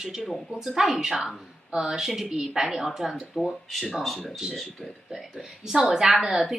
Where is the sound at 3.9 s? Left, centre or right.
Centre.